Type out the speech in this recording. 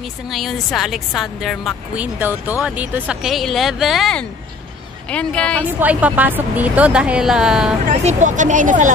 Misa ngayon sa Alexander McQueen daw to, dito sa K11. Ayan guys. Kami po ay papasok dito dahil Kasi po kami ay nasa